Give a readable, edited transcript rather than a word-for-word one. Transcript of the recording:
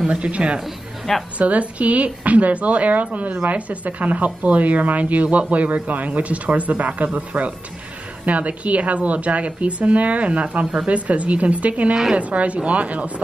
And lift your chin up. Yep. So this key, there's little arrows on the device just to kind of helpfully remind you what way we're going, which is towards the back of the throat. Now the key, it has a little jagged piece in there, and that's on purpose because you can stick it in as far as you want and it'll